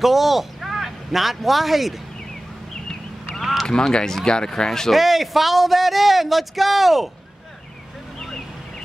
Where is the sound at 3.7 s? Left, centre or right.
Centre.